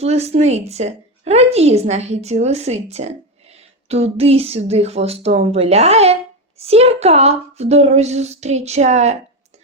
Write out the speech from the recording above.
Лисниця, радіє знахідці лисиця. Туди-сюди хвостом виляє, сірка в дорозі зустрічає.